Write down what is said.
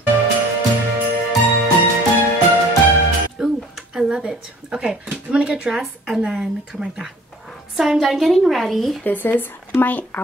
Ooh, I love it. Okay, I'm gonna get dressed and then come right back. So I'm done getting ready. This is my